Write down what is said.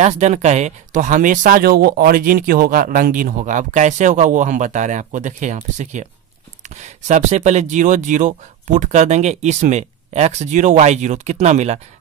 Then कहे तो हमेशा जो वो ओरिजिन की होगा रंगीन होगा। अब कैसे होगा वो हम बता रहे हैं आपको। देखिए यहाँ पे सीखिए, सबसे पहले 0 0 पुट कर देंगे इसमें x0 y0, तो कितना मिला?